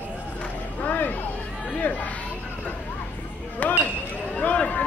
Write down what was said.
Ryan, come here. Ryan, Ryan.